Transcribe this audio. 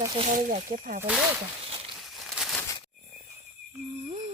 ขออนุญาตเก็บภาพกันเด้อจ้ะ